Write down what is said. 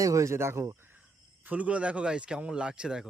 হয়েছে দেখো ফুলগুলো, দেখো গাইস কেমন লাগছে দেখো।